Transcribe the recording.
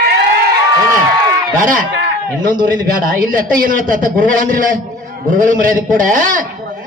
ಏನ? ಬೇಡ, ಇನ್ನೊಂದು ಊರಿಂದ ಬೇಡ. ಇಲ್ಲಿ ಅಟ್ಟ ಏನಾಗ್ತ ಗುರುಗಳು ಅಂದ್ರಿಲ್ಲ, ಗುರುಗಳಿಗೆ ಮರ್ಯಾದೆ ಕೂಡ.